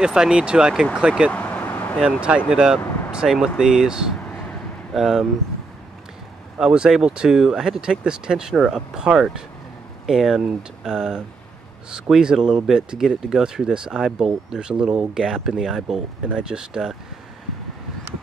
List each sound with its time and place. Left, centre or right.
0.0 s speech: centre
1.3 s vehicle: left
1.7 s vehicle: left
2.2 s speech: right
6.6 s speech: centre